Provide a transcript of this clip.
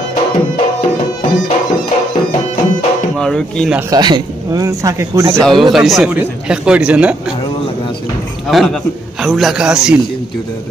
আৰু কি নাখায়? চাহ খাইছে, শেষ কৰি দিছে না? আৰু লগা আছিল।